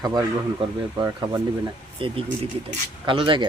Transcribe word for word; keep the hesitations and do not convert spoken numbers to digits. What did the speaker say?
খাবার গ্রহণ করবে, এরপর খাবার নেবে না। এদিক ওদিকে দেন, কালো জায়গায়।